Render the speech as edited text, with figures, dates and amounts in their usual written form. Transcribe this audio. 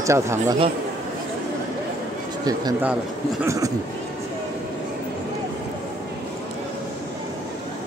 教堂了哈，就可以看到了。